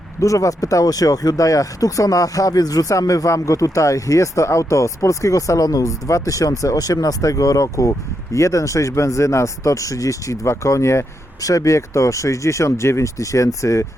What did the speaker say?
Dużo Was pytało się o Hyundai'a Tucsona, a więc wrzucamy Wam go tutaj. Jest to auto z polskiego salonu z 2018 roku, 1.6 benzyna, 132 konie. Przebieg to 69 tysięcy.